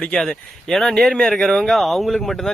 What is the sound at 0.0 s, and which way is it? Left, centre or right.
Speech, centre.